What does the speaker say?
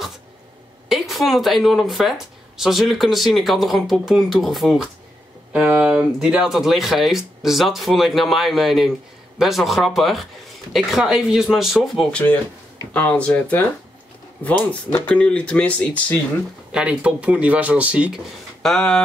Ik vond het enorm vet. Zoals jullie kunnen zien, ik had nog een pompoen toegevoegd. Die de altijd licht geeft. Dus dat vond ik naar mijn mening best wel grappig. Ik ga eventjes mijn softbox weer aanzetten. Want dan kunnen jullie tenminste iets zien. Ja, die pompoen die was wel ziek.